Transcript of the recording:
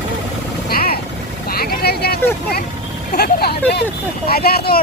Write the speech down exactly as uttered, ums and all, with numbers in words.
బాగా డ్రైవ్ చేస్తారు. అదే అదే అర్థం.